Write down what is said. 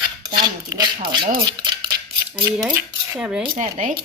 จ้ำกินกับข้าวเด้อ อันนี้เลยแซ่บเลย แซ่บเด้